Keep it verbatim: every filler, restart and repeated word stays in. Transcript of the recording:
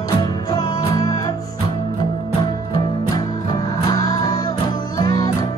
Parts. I will let.